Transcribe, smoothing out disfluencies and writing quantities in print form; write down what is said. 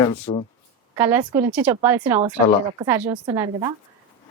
Colours గురించి చెప్పాల్సిన అవసరం లేదు, ఒక్కసారి చూస్తున్నారు కదా.